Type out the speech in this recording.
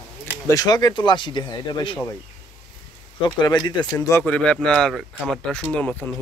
ভাই শখের তো লাশি দেখা, এটা ভাই সবাই শখ করে ভাই দিতেছেন, দোয়া করে ভাই আপনার খামারটা সুন্দর মতন।